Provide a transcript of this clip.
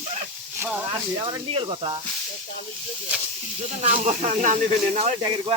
আমার লিগেল কথা, যদি নাম নেবেন না হলে ড্যাগের।